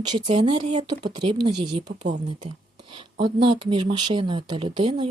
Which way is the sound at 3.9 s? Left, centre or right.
Centre.